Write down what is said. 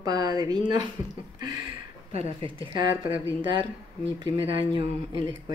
De vino para festejar, para brindar mi primer año en la escuela.